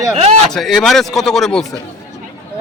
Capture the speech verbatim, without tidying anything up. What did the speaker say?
আচ্ছা, এভারেজ কত করে বলছেন?